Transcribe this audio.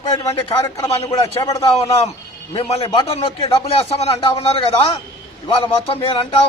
కార్యక్రమాన్ని కూడా చేపడతా ఉన్నాం. మిమ్మల్ని బటన్ నొక్కి డబ్బులు వేస్తామని అంటా ఉన్నారు కదా, ఇవాళ మొత్తం నేను అంటా.